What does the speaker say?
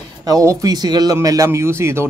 ഓഫീസുകളിലും എല്ലാം യൂസ് ചെയ്തുകൊണ്ട്.